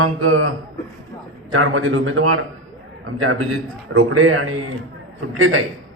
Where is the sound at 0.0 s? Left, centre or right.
Right.